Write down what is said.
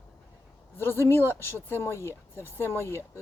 Зрозуміла, що це моє, це все моє.